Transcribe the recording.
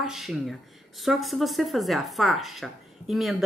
Faixinha. Só que se você fazer a faixa emendando